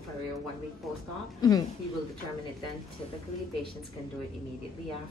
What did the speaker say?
For your 1 week post-op, he will determine it then. Typically, patients can do it immediately after.